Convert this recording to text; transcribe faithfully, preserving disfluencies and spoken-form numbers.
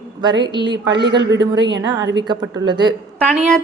வரை பள்ளிகள் விடுமுறை என அறிவிக்கப்பட்டுள்ளது. தனியார்.